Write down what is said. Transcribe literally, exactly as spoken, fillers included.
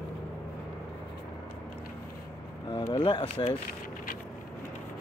Uh, the letter says,